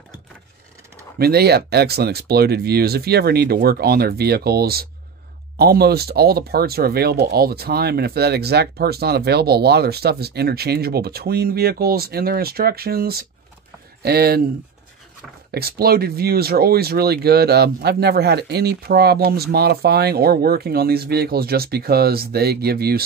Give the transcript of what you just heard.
I mean, they have excellent exploded views. If you ever need to work on their vehicles, almost all the parts are available all the time, and if that exact part's not available, a lot of their stuff is interchangeable between vehicles in their instructions. And exploded views are always really good. I've never had any problems modifying or working on these vehicles just because they give you